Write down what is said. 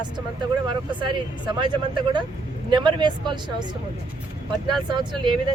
రాష్ట్రం అంతా కూడా మరొకసారి సమాజం అంతా కూడా నెమరు వేసుకోవాల్సిన అవసరం ఉంది. 14 సంవత్సరాలు ఏ విధంగా